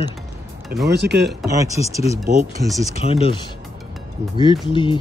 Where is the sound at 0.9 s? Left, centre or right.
Right.